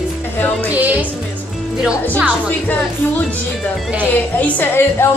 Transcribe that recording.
É realmente é isso mesmo. Virou um A gente fica depois. Iludida, porque isso é o